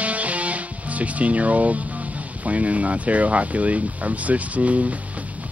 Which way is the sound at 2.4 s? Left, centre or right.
Right.